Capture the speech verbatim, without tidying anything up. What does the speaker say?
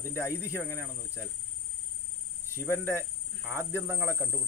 അതിന്റെ ഐതിഹ്യം എങ്ങനെയാണെന്ന് വെച്ചാൽ, ശിവന്റെ ആദ്യന്തങ്ങളെ കണ്ടുപിടിച്ച.